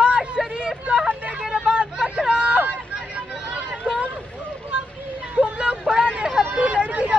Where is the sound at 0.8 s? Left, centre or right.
Right.